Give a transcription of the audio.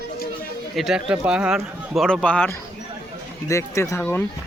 এটা একটা পাহাড়, বড় পাহাড়, দেখতে থাকুন।